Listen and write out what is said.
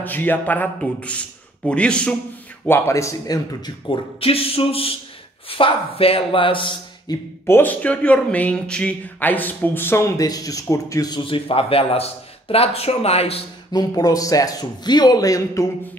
Para todos. Por isso, o aparecimento de cortiços, favelas e, posteriormente, a expulsão destes cortiços e favelas tradicionais num processo violento.